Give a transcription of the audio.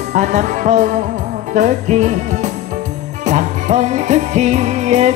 À n'importe qui, n'importe qui.